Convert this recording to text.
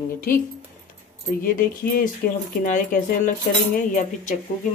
ठीक। तो ये देखिए इसके हम किनारे कैसे अलग करेंगे, या फिर चक्कू की।